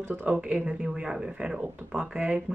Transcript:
Dat ook in het nieuwe jaar weer verder op te pakken. Ik moet